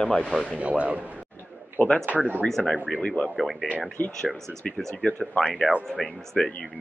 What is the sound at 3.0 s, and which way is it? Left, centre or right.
Speech, left.